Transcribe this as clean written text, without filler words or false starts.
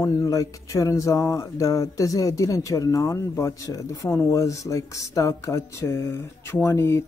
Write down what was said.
Like turns on, didn't turn on, but the phone was like stuck at 20.